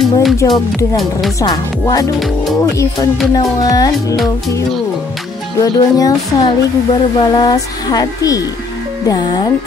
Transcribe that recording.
Menjawab dengan resah, waduh Ivan Gunawan, love you. Dua-duanya saling berbalas hati dan